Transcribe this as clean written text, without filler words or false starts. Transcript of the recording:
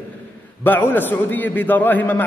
باعوه للسعودية بدراهم.